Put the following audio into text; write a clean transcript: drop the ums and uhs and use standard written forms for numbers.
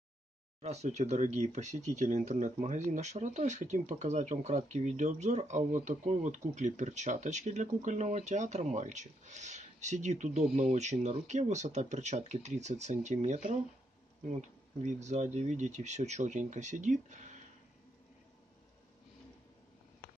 Здравствуйте, дорогие посетители интернет-магазина Шаротойс. Хотим показать вам краткий видеообзор о вот такой вот кукле-перчаточке для кукольного театра «Мальчик». Сидит удобно очень на руке, высота перчатки 30 сантиметров. Вот вид сзади, видите, все четенько сидит.